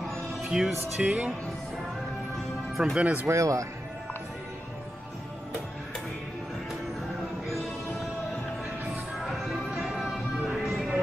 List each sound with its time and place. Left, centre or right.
0.4 s speech: centre
1.0 s speech: right
2.8 s speech: centre
3.3 s speech: right
9.2 s music: centre